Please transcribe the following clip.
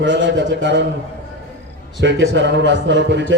मिळाला, त्याचं कारण शेळके सरांवर असणारा परिचय.